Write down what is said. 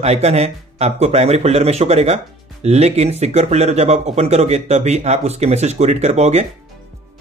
Icon है आपको primary folder में शो करेगा, लेकिन सिक्योर फोल्डर जब आप ओपन करोगे तभी आप उसके मैसेज को रीड कर पाओगे।